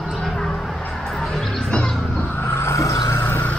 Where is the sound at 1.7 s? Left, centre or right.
Centre.